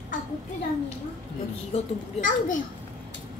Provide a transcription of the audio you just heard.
아, 고추장이요? 여기 이것도 물이었어. 아우, 매워.